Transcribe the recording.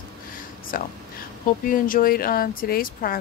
So, hope you enjoyed today's progress.